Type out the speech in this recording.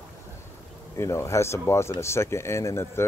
You know, had some bars in the second and in the third.